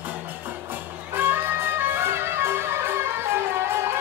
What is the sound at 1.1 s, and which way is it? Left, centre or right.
Music, right.